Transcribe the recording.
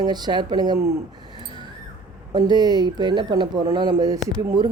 Share பண்ணுங்கள். வந்து இப்போ என்ன பண்ண போகிறோன்னா, நம்ம ரெசிபி.